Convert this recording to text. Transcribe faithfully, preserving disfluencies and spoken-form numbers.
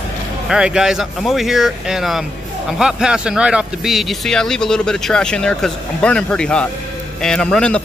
All right, guys, I'm over here and um, I'm hot passing right off the bead. You see, I leave a little bit of trash in there because I'm burning pretty hot. And I'm running the